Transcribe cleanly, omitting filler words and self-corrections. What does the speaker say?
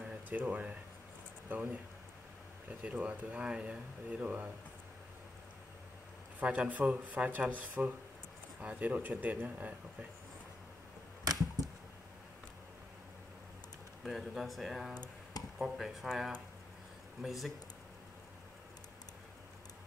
Chế độ này đâu nhỉ? Cái chế độ thứ hai nhé, cái chế độ file transfer, chế độ chuyển tệp nhé. Đấy, ok. Bây giờ chúng ta sẽ copy cái file Magisk.